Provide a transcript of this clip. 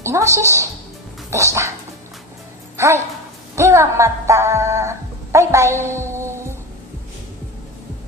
イノシシでした。はい。ではまた。バイバイ。